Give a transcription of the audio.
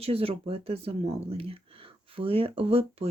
Зробити замовлення. Ви.